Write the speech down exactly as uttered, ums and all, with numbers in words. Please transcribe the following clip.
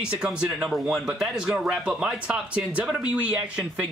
Batista comes in at number one, but that is going to wrap up my top ten W W E action figures.